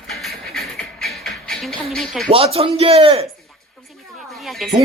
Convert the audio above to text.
윤평님이 와, 1000개! 동생이 분의 골리앗.